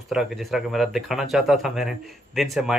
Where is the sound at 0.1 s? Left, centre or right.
Centre.